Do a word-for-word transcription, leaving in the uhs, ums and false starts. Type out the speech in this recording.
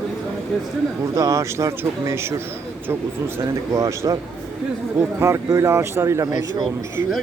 Burada ağaçlar çok meşhur. Çok uzun senelik bu ağaçlar. Bu park böyle ağaçlarıyla meşhur olmuş.